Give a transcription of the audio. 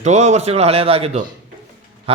ಎಷ್ಟೋ ವರ್ಷಗಳ ಹಳೆಯದಾಗಿದ್ದು.